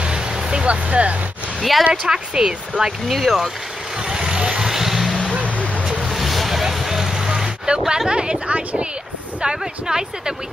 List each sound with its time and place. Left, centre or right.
0.0 s vehicle: right
1.6 s speech: centre
2.0 s speech: centre
3.1 s speech: centre
4.1 s vehicle: centre
6.0 s boat: centre
7.2 s a sound: right
8.1 s speech: right